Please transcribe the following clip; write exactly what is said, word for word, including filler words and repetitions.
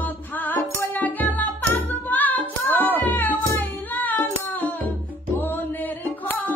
কথা কইয়া গেল পাঁচ বছরে আইলা না, মনের।